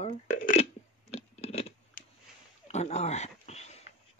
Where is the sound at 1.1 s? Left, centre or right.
Left.